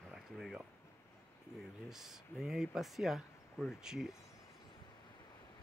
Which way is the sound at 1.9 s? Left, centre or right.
Centre.